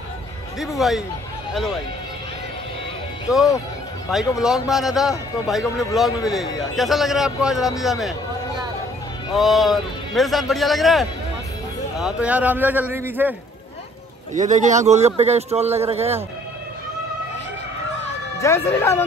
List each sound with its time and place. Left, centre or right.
0.6 s a man's voice: centre
4.1 s a man's voice: centre
9.3 s a man's voice: centre
14.3 s a man's voice: right
18.4 s speech: centre